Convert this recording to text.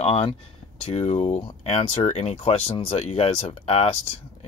On to answer any questions that you guys have asked.